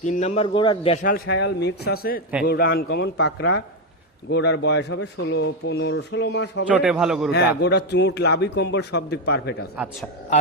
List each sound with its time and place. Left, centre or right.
0.0 s a man's voice: left
1.0 s a man's voice: left
6.7 s a man's voice: centre
7.3 s speech: left
9.7 s a man's voice: centre